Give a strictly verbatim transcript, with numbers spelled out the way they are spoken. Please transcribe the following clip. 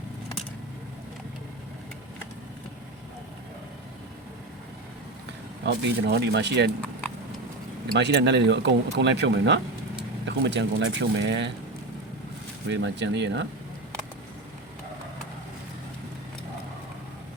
နောက်ပြီးကျွန်တော်ဒီမှာရှိတဲ့ဒီမှာရှိတဲ့နတ်လေးတွေကိုအကုန်အကုန်လိုက်ဖြုတ်မယ်နော်။တခုမကျန်အကုန်လိုက်ဖြုတ်မယ်။ဒီမှာကျန်သေးရနော်။